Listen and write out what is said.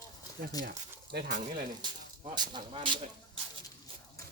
ได้ขยะในถังนี่แหละเนี่ยเพราะหลังบ้านด้วย